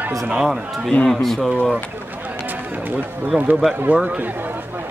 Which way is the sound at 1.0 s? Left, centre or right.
Centre.